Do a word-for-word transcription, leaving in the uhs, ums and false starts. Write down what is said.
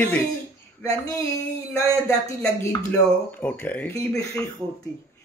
ואני לא ידעתי להגיד לא, אוקיי. כי הם הכריחו אותי.